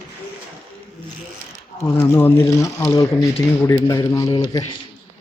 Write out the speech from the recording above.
അപ്പോൾ അന്ന് വന്നിരുന്ന ആളുകൾക്ക്, മീറ്റിംഗ് കൂടിയിട്ടുണ്ടായിരുന്ന ആളുകളൊക്കെ.